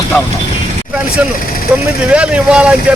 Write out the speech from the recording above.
Pension 9,000 ఇవ్వాలని చెప్పి.